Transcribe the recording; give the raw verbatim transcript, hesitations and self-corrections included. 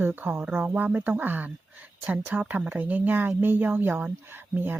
อขอร้องว่าไม่ต้องอ่าน ฉันชอบทำอะไรง่ายๆ ไม่ยอกย้อน มี